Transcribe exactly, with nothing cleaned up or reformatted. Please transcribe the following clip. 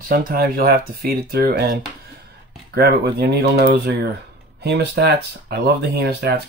Sometimes you'll have to feed it through and grab it with your needle nose or your hemostats. I love the hemostats.